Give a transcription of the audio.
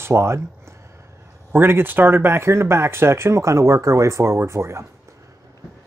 Slide. We're going to get started back here in the back section. We'll kind of work our way forward for you.